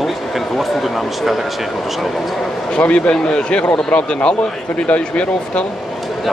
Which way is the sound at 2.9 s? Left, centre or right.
Left.